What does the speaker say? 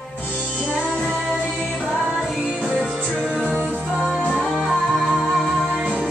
Can anybody with truthful eyes?